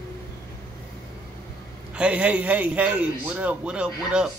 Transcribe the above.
Hey, hey, hey, hey, what up, what up, what up?